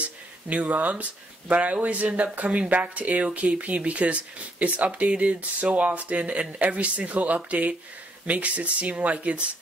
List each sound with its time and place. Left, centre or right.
0.5 s speech: right